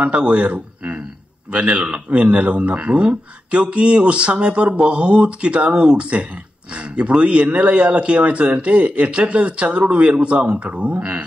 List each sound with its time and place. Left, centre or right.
0.0 s a man's voice: right